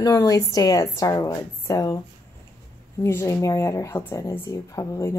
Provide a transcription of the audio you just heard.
Normally stay at Starwood, so I'm usually Marriott or Hilton, as you probably